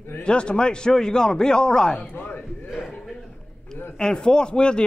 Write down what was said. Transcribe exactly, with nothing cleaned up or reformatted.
Just to make sure you're gonna be all right. And forthwith the